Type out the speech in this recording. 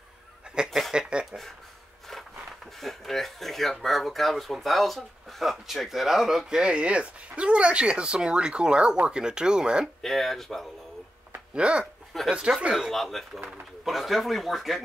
You got Marvel Comics 1000. Oh, check that out. Okay, yes. This one actually has some really cool artwork in it too, man. Yeah, I just bought a load. Yeah, it's definitely a lot left over. But it's definitely worth getting.